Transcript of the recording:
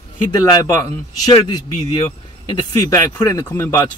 Hit the like button, share this video, and the feedback, put it in the comment box.